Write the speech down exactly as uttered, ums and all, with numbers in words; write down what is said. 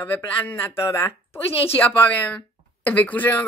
Nowy plan na Toda. Później ci opowiem. Wykurzyłem.